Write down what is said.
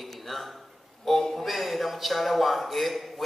Okubeera mukyala wange.